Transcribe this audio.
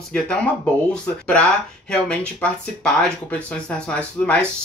Conseguir até uma bolsa pra realmente participar de competições internacionais e tudo mais.